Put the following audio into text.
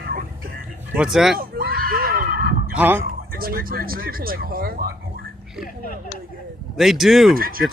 What's that? Really good. Huh? When you take pictures of my car, they come out really good. They do. Your